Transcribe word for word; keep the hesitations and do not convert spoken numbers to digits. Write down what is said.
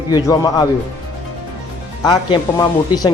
યોજવામાં આવ્યો. આ કેમ્પમાં મોટી સંખ્યા.